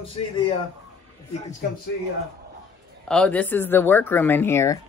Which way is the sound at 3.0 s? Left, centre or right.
Centre.